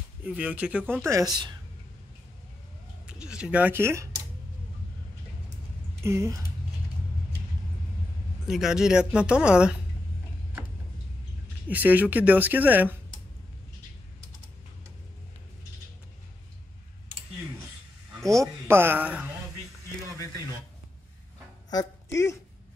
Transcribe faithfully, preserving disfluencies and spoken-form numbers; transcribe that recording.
E ver o que que acontece. Desligar aqui. E ligar direto na tomada. E seja o que Deus quiser. Opa! Aqui.